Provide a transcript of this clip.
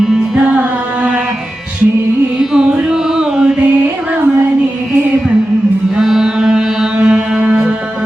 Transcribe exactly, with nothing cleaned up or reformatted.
ಶ್ರೀ ಗುರು ದೇವ ಮನೆಗೆ ಬಂದ.